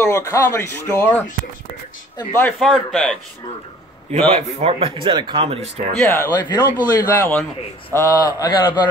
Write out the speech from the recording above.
Go to a comedy store and buy fart bags. You can buy fart bags at a comedy store. Yeah, well, if you don't believe that one, I got a better.